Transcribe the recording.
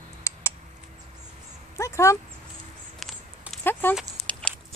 Na komm. Komm, komm.